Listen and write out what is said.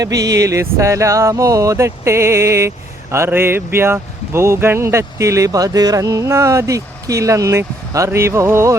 നബിയിൽ സലാമോദട്ടെ. അറേബ്യ ഭൂഖണ്ഡത്തിൽ ബദറന്ന ദിക്കിലന്ന് അറിവോ.